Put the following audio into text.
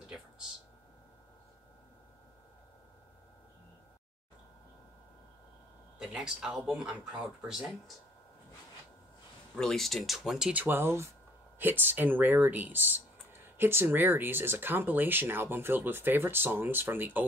The difference. The next album I'm proud to present, released in 2012, Hits and Rarities. Hits and Rarities is a compilation album filled with favorite songs from the